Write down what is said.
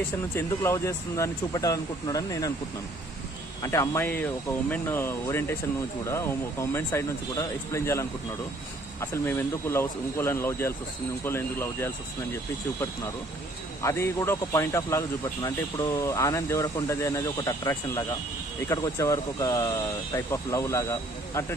నుంచి ఎందుకు లవ్ చేస్తుందని చూపెట్టాలనుకుంటున్నాడని నేను అనుకుంటున్నాను. అంటే అమ్మాయి ఒక ఉమెన్ ఓరియంటేషన్ నుంచి కూడా, ఒక ఉమెన్ సైడ్ నుంచి కూడా ఎక్స్ప్లెయిన్ చేయాలనుకుంటున్నాడు. అసలు మేము ఎందుకు లవ్, ఇంకోళ్ళని లవ్ చేయాల్సి వస్తుంది, ఇంకోళ్ళని ఎందుకు లవ్ చేయాల్సి వస్తుంది అని చెప్పి చూపెడుతున్నారు. అది కూడా ఒక పాయింట్ ఆఫ్ లాగా చూపెడుతుంది. అంటే ఇప్పుడు ఆనంద్ దేవరకొండది అనేది ఒకటి అట్రాక్షన్ లాగా, ఇక్కడికి వచ్చే వరకు ఒక type of love లాగా, అంటే.